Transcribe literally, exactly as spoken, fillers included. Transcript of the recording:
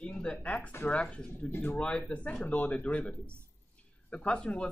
In the x direction to derive the second order derivatives. The question was